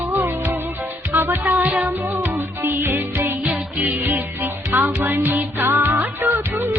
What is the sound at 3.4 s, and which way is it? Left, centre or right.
Music, right.